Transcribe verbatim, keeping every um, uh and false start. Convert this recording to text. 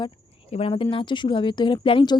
এবার আমাদের নাচও শুরু হবে। তো এখানে প্ল্যানিং চলছে।